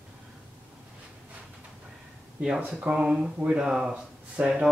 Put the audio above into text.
It also comes with a set